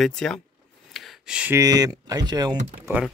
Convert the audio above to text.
Elveția. Și aici e un